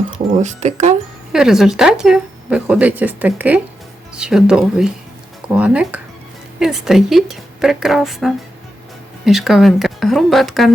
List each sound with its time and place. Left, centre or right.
0.4 s speech: right
1.3 s speech: centre